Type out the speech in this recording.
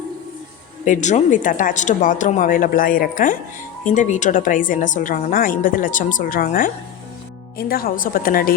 Bedroom with attached bathroom அவைலபிளாக இருக்கு. இந்த வீட்டோட ப்ரைஸ் என்ன சொல்கிறாங்கன்னா 50 லட்சம் சொல்கிறாங்க. இந்த ஹவுஸை பற்றின